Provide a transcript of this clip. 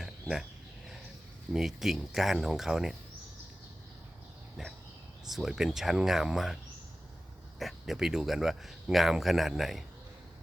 นะ มีกิ่งก้านของเขาเนี่ย นะ สวยเป็นชั้นงามมาก นะเดี๋ยวไปดูกันว่างามขนาดไหน